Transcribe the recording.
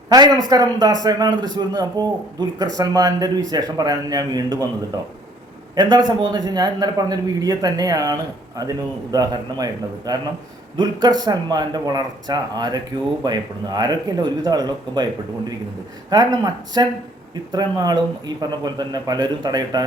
Hi നമസ്കാരം, ദാസേട്ടനാണ് തൃശ്ശൂരിൽ നിന്ന്. അപ്പോൾ ദുൽഖർ സൽമാന്റെ ഒരു വിശേഷം പറയാൻ ഞാൻ വീണ്ടും വന്നത് കേട്ടോ. എന്താണ് സംഭവം എന്ന് വെച്ചാൽ ഞാൻ ഇന്നലെ പറഞ്ഞൊരു വീഡിയോ തന്നെയാണ് അതിന് ഉദാഹരണമായിരുന്നത്. കാരണം ദുൽഖർ സൽമാന്റെ വളർച്ച ആരൊക്കെയോ ഭയപ്പെടുന്നു, ആരൊക്കെയല്ല ഒരുവിധ ആളുകളൊക്കെ ഭയപ്പെട്ടുകൊണ്ടിരിക്കുന്നുണ്ട്. കാരണം അച്ഛൻ ഇത്ര നാളും ഈ പറഞ്ഞ പോലെ തന്നെ പലരും തടയിട്ട.